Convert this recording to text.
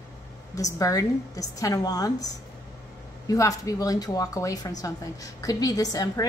This burden, this Ten of Wands. You have to be willing to walk away from something. Could be this Empress.